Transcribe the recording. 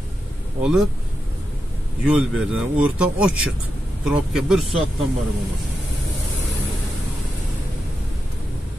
Olib yo'l berdi. O'rta ochiq. Probka 1 soatdan beri bo'lmasa.